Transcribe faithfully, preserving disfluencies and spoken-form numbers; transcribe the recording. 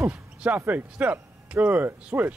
Shot fake, step, good, switch.